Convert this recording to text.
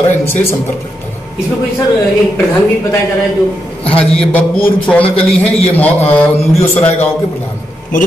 इनसे संपर्क रखता था। इसमें कोई सर एक प्रधान भी बताया जा रहा है जो? हाँ जी, ये बब्बूर रौनक अली हैं, ये नूरियो सराय गांव के प्रधान हैं।